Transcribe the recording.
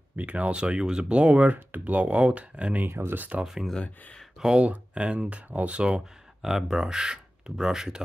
We can also use a blower to blow out any of the stuff in the hole, and also a brush to brush it